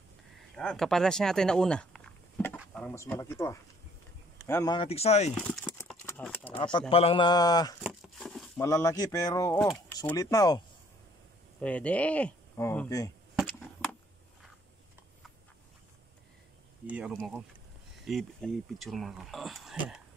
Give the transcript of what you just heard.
Yan. Kaparas niya natin na una. Parang mas malaki to ah. Ayan mga katiksay. Apat pa lang na malalaki pero oh, sulit na oh. Pwede. Oh, okay. I-ano mo ko? I-picture mo ako.